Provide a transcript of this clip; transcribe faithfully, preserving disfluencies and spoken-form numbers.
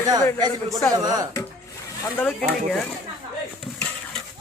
Mix ஆகணும். அந்த அளவுக்கு கிண்டிங்க.